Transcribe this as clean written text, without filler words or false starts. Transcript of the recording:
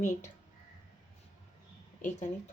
मीठ 1 आणि.